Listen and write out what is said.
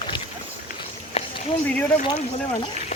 কোন ভিডিওটা বল, বলে বানা।